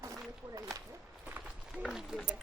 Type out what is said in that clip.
সবগুলো পড়ে গেছে। এই যে।